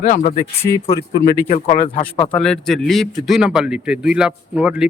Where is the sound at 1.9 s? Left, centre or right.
Left.